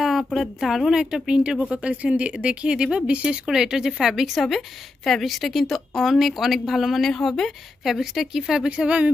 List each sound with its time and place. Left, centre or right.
0.0 s a woman's voice: centre; by 3.3 s right
3.4 s a woman's voice: centre